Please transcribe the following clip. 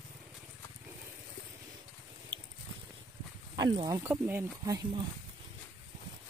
A nuam khawp mai an khua hi maw.